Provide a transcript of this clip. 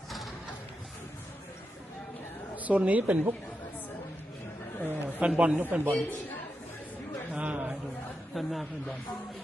โซนนี้เป็นพวก แฟนบอลครับแฟนบอล ดูด้านหน้าแฟนบอล